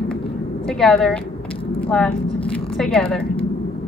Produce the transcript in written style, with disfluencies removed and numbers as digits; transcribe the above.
Together, left, together.